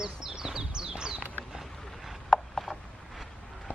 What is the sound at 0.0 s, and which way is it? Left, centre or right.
Bird, centre.